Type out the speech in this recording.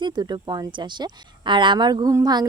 2:50-এ। আর আমার ঘুম ভাঙ।